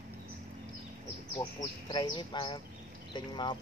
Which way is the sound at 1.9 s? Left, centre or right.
Centre.